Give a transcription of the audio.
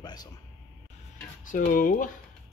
Buy some. So.